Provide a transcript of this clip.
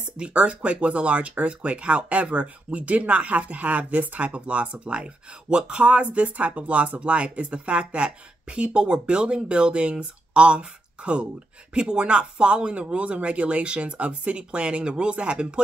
The earthquake was a large earthquake. However, we did not have to have this type of loss of life. What caused this type of loss of life is the fact that people were building buildings off code. People were not following the rules and regulations of city planning, the rules that had been put